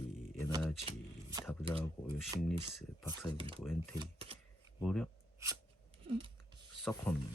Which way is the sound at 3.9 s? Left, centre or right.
Centre.